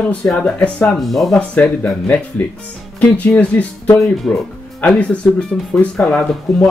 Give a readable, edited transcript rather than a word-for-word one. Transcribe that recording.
Anunciada essa nova série da Netflix. Quentinhas de Stoneybrook. Alicia Silverstone foi escalada como